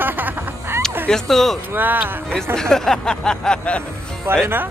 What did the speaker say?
यस्तो। यस्तो। परेन।